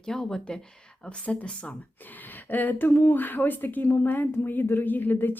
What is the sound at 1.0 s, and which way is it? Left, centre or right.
Speech, left.